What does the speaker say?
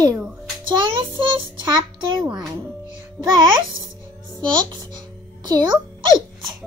Genesis chapter 1, verse 6 to 8.